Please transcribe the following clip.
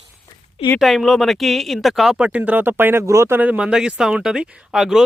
ఈ టైంలో మనకి ఇంత కాపు పట్టిన తర్వాత పైన గ్రోత్ అనేది మందగిస్తూ ఉంటుంది. ఆ గ్రోత్.